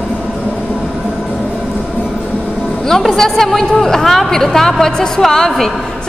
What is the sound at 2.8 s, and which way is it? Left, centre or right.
A woman's voice, centre.